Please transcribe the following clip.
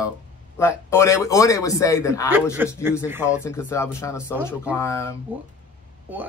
Like, or they would say that I was just using Carlton because I was trying to social climb. What?